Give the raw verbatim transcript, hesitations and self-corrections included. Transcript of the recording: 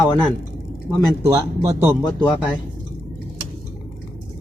อันนั้น บ่แม่นตั๋วบ่ต้มบ่ตั๋วไป